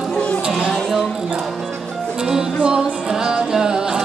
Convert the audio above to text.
Ayaw mo, kung.